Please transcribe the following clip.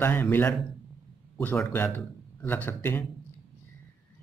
है, मिलर, उस वर्ड को याद रख सकते हैं।